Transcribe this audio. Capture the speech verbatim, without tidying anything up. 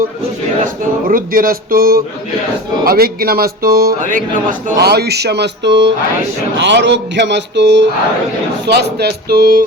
ವೃದ್ಧಿರಸ್ತು, ಅವಿಘ್ನಮಸ್ತು, ಅವಿಘ್ನಮಸ್ತು, ಆಯುಷ್ಯಮಸ್ತು, ಆರೋಗ್ಯಮಸ್ತು, ಸ್ವಸ್ಥಸ್ತು.